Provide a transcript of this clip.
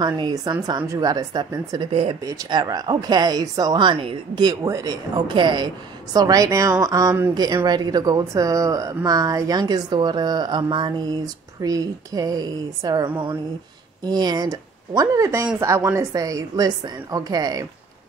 Honey, sometimes you gotta step into the bad bitch era, okay? So, honey, get with it, okay? So, right now, I'm getting ready to go to my youngest daughter, Amani's pre-K ceremony. And one of the things I want to say, listen, okay?